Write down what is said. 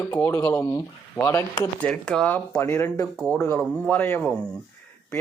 கோடுகளும் வடக்கு தெற்காக 12 கோடுகளும் வரையவும்.